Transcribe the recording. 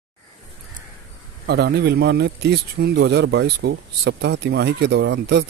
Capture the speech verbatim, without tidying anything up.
Adani Wilmar ने तीस जून दो हज़ार बाईस को सप्ताह तिमाही के दौरान दस।